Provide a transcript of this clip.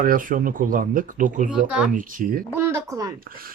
Varyasyonunu kullandık. 9'da 12'yi. Bunu da kullandık.